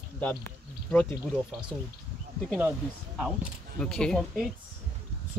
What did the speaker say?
That brought a good offer. So taking out this out. Okay. So from 8.